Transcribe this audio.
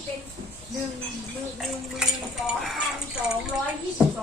เป็น12,222